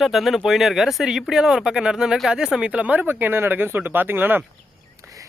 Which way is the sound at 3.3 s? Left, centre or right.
Right.